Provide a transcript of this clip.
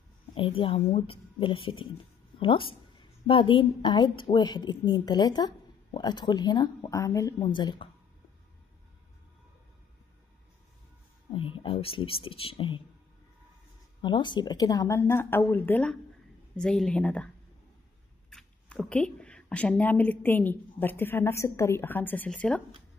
ادي عمود بلفتين. خلاص، بعدين أعد 1 2 3 وادخل هنا واعمل منزلقة اهي أو slip stitch اهي. خلاص، يبقى كده عملنا أول ضلع زي اللي هنا ده. Okay، عشان نعمل التاني برتفع نفس الطريقة 5 سلسلة.